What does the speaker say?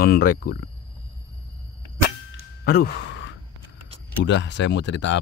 Non-rekul. Aduh, udah, saya mau cerita.